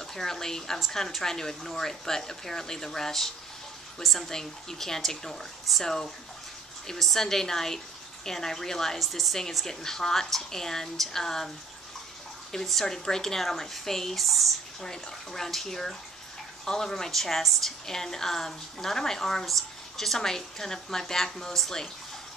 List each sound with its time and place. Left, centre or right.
0.0 s a woman's voice: centre
12.5 s speech: centre